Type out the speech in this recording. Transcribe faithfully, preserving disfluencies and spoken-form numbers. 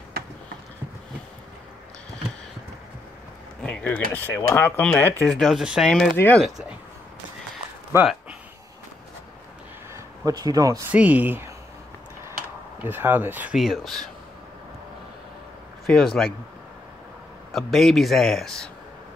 And you're gonna say, well, how come that just does the same as the other thing? But what you don't see is how this feels. It feels like a baby's ass.